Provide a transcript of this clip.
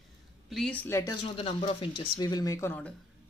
Please let us know the number of inches. We will make an order.